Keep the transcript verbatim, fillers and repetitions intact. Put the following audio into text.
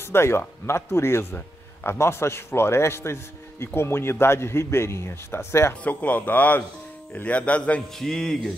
Isso daí, ó, natureza, as nossas florestas e comunidades ribeirinhas, tá certo? Seu Clodovil, ele é das antigas.